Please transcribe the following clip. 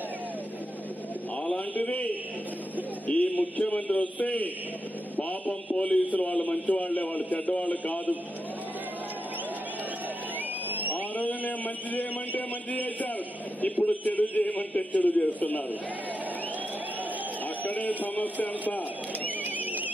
అలాంటిది ఈ ముఖ్యమంత్రి వస్తే పాపం పోలీసులు వాళ్ళు మంచి వాళ్లే, వాళ్ళు చెడ్డవాళ్ళు కాదు. ఆ రోజు నేను మంచి చేయమంటే మంచి చేశారు, ఇప్పుడు చెడు చేయమంటే చెడు చేస్తున్నారు. అక్కడే సమస్య అంతా.